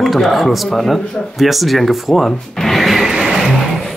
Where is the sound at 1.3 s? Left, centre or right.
Centre.